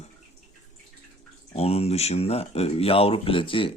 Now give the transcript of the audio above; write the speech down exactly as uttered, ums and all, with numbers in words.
Onun dışında yavru plati.